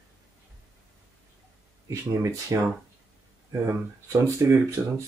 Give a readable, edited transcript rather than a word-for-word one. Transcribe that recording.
Ich nehme jetzt hier sonstige, gibt es ja sonst.